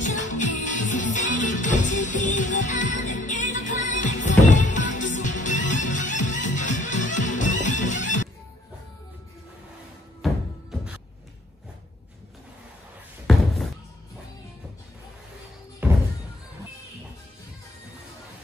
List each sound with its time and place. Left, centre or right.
0.0 s music: left
10.2 s music: centre
13.3 s a sound: centre
15.8 s music: centre